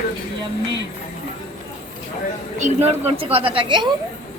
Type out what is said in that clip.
Ignore করছে কথাটাকে।